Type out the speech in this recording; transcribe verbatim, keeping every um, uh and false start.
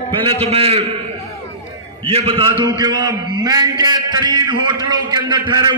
पहले तो मैं ये बता दूं कि वहां महंगे तरीन होटलों के अंदर ठहरे।